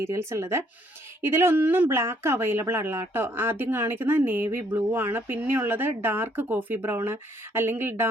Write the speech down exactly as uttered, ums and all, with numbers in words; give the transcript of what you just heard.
Materials ഉള്ളത്. ഇതിലൊന്നും black available അല്ല കേട്ടോ. ആദ്യം കാണിക്കുന്നത് നേവി ബ്ലൂ ആണ്. പിന്നെ ഉള്ളത് dark coffee brown അല്ലെങ്കിൽ.